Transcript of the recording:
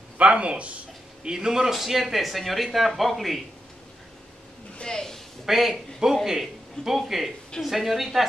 Vamos. Y número 7, señorita Buckley. B. B, buque, buque. Señorita.